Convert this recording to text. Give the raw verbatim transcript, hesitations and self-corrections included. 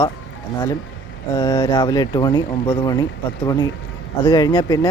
എന്നാലും രാവിലെ എട്ട് മണി, ഒമ്പത് മണി, പത്ത് മണി അത് കഴിഞ്ഞാൽ പിന്നെ.